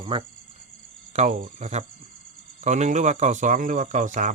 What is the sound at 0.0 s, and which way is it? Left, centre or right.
Speech, centre.